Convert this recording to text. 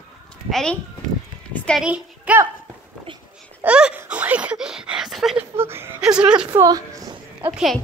Ready? Steady, go! Oh my god, I was about to fall. I was about to fall. Okay.